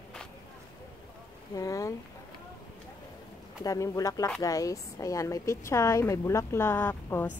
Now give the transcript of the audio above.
Yan. Daming bulaklak, guys. Ayan, may pichay, may bulaklak. O,